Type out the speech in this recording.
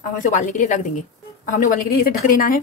अब हम इसे उबालने के लिए रख देंगे। अब हमने उबालने के लिए इसे ढक देना है।